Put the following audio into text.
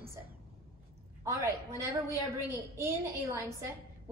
Set. All right, whenever we are bringing in a line set,